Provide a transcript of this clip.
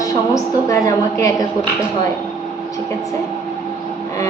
সমস্ত কাজ আমাকে একা করতে হয়, ঠিক আছে।